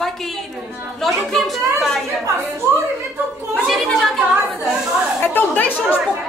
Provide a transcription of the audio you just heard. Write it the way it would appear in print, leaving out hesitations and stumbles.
Vai cair. Nós não queremos que caia. Mas a Irina já acabou. Então deixa-nos.